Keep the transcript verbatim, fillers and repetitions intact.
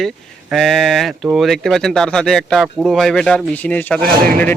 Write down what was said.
হ্যাঁ, তো দেখতে পাচ্ছেন তার সাথে একটা কুড়ো ভাইব্রেটার মেশিনের সাথে সাথে রিলেটেড।